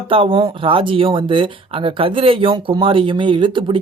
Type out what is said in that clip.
தாவும் ராஜியும் வந்து அங்க கதிரையும் குமாரியுமே இழுத்து.